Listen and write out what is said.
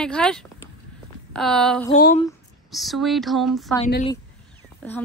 घर, home sweet home finally.